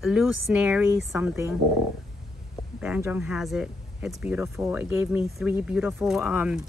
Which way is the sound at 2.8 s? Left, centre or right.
Centre.